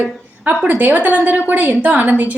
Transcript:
అప్పుడు దేవతలందరూ కూడా ఎంతో ఆనందించారు.